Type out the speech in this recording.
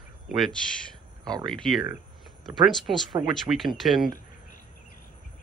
Which I'll read here. The principles for which we contend.